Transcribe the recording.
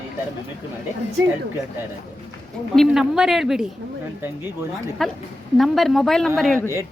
ಈ ಥರ ಮಿಮಿಕ್ರಿ ಮಾಡಿ ಹೆಲ್ಪ್ ಕೇಳ್ತಾ ಇರೋದು. ನಿಮ್ಮ ನಂಬರ್ ಹೇಳ್ಬಿಡಿ. ನನ್ನ ತಂಗಿಗೆ ಓದಿಸ್ಲಿಕ್ಕೆ. ಅಲ್ಲ, number, mobile number ಹೇಳ್ಬಿಡಿ. 8.